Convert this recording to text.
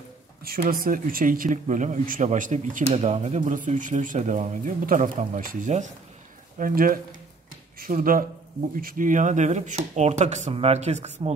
Şurası 3'e 2'lik bölüm. 3 ile başlayıp 2 ile devam ediyor. Burası 3 ile 3 ile devam ediyor. Bu taraftan başlayacağız. Önce şurada bu üçlüyü yana devirip şu orta kısım, merkez kısmı.